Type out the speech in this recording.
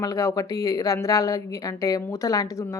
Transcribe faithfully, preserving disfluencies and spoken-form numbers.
నార్మల్గా ఒకటి రంధ్రాల అంటే మూత లాంటిది ఉన్న.